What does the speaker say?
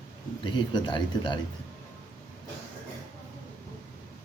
দেখি একটু দাঁড়িতে দাঁড়িতে।